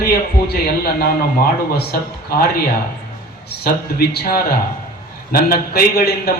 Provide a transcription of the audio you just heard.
ಪೂಜೆ ಎಲ್ಲ ನಾನು ಮಾಡುವ ಸತ್ಕಾರ್ಯ, ಸದ್ವಿಚಾರ, ನನ್ನ ಕೈಗಳಿಂದ.